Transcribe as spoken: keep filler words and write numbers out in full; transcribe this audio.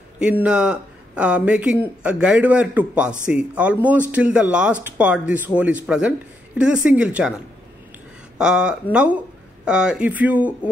In uh, uh, making a guide wire to pass. See, almost till the last part this hole is present. It is a single channel. Uh, now uh, if you